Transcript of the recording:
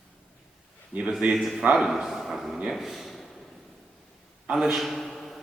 Ніби здається, правильно сказано, ні? Але ж